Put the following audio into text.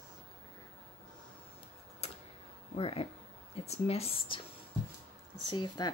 Where it's mist. Let's see if that